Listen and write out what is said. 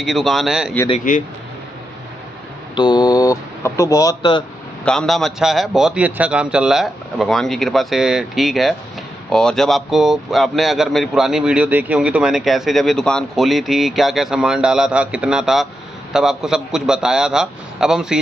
की दुकान है, ये देखिए। तो अब तो बहुत काम धाम अच्छा है, बहुत ही अच्छा काम चल रहा है, भगवान की कृपा से ठीक है। और जब आपने अगर मेरी पुरानी वीडियो देखी होंगी तो मैंने कैसे जब ये दुकान खोली थी, क्या क्या सामान डाला था, कितना था, तब आपको सब कुछ बताया था। अब हम।